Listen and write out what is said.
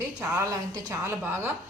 చాలా అంటే చాలా బాగా.